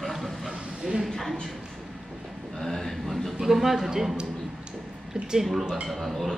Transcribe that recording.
이름 안 치워. 에이, 먼저 이것만 해도 되지? 강원도 우리 그치? 놀러 갔다가 얼어.